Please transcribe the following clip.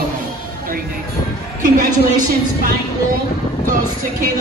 Starting next. Congratulations, Fine Gold goes to Kayla.